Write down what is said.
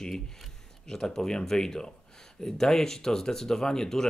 Ci, że tak powiem, wyjdą. Daje Ci to zdecydowanie duże